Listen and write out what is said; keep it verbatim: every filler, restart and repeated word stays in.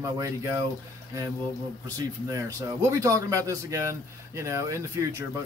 My way to go, and we'll, we'll proceed from there. So we'll be talking about this again, you know, in the future. But